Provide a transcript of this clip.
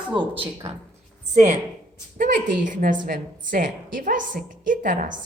Хлопчика. Це, давайте їх назвемо, це Івасик і Тарасик.